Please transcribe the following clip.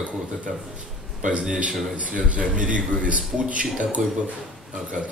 Какого-то там позднейшего исследователя Америго Веспуччи такой был,